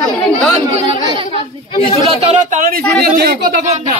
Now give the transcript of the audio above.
ইস্যুটা তারা ইস্যু নিয়ে যেই কথা হোক না।